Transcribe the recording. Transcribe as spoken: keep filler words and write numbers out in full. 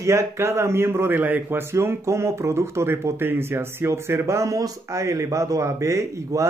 Ya cada miembro de la ecuación como producto de potencias. Si observamos A elevado a B igual